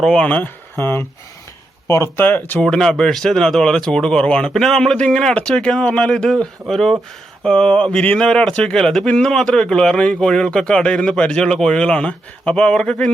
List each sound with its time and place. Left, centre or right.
0.0 s a man's voice: centre
0.3 s speech: left
0.8 s speech: left
2.1 s speech: left
2.6 s a man's voice: centre